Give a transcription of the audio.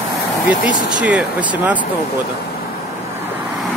2018 года.